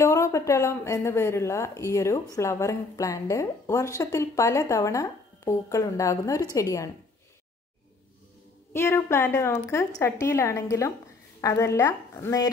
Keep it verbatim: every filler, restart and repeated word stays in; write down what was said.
ലോറോപെറ്റളം എന്നു പേരുള്ള ഈ ഒരു ഫ്ലവറിംഗ് പ്ലാന്റ് വർഷത്തിൽ പല തവണ പൂക്കളുണ്ടാകുന്ന ഒരു ചെടിയാണ്. ഈ ഒരു പ്ലാന്റ് നമുക്ക് ചട്ടിയിലാണെങ്കിലും അതല്ല നേരിട്ട്.